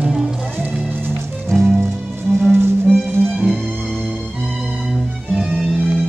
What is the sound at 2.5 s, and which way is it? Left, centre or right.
Music, right.